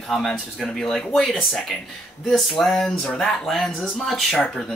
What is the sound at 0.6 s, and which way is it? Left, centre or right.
Speech, centre.